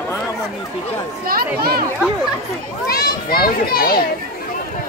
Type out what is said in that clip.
Why was it white?